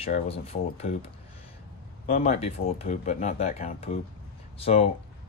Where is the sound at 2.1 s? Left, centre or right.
Left.